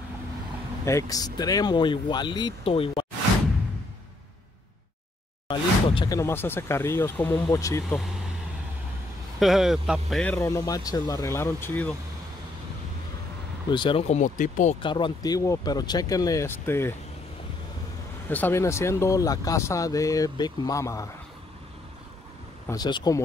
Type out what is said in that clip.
Extremo, igualito, igualito. Chequen nomás ese carrillo, es como un bochito. Está perro, no manches, lo arreglaron chido. Lo hicieron como tipo carro antiguo, pero chéquenle, esta viene siendo la casa de Big Mama. Así es como